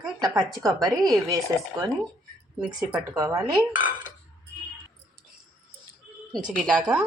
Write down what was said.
ఇట్లా పచ్చి కొబ్బరి వేసేసుకొని మిక్సీ పట్టుకోవాలి. మంచిగా ఇలాగా.